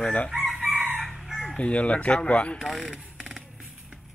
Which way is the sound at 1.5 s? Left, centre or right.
Left.